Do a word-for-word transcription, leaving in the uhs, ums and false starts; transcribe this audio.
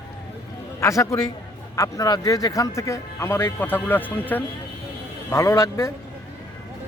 আশা করি আপনারা যে যেখান থেকে আমার এই কথাগুলো শুনছেন ভালো লাগবে।